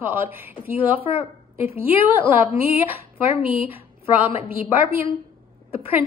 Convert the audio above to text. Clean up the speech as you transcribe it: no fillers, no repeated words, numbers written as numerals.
Called If You Love Me For Me from the Barbie and the Princess.